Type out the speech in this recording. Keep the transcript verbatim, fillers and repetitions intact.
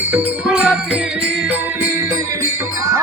तुळसी.